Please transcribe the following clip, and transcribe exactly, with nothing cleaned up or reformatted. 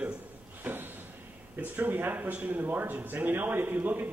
It's true, we have pushed them in the margins. And you know what, if you look at